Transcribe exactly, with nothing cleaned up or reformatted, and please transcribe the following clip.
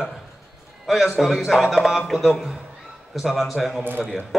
Oh ya, sekali lagi saya minta maaf untuk kesalahan saya ngomong tadi ya.